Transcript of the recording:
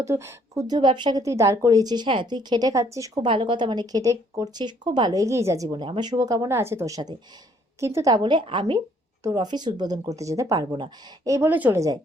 ক্ষুদ্র ব্যবসাকে তুই দাঁড় করিয়েছিস, হ্যাঁ তুই খেটে খাচ্ছিস, খুব ভালো কথা, মানে খেটে করছিস, খুব ভালো, এগিয়ে যা জীবনে, আমার শুভকামনা আছে তোর সাথে, কিন্তু তা বলে আমি তোর অফিস উদ্বোধন করতে যেতে পারবো না। এই বলে চলে যায়।